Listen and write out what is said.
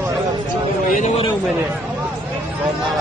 یه دوباره اومده.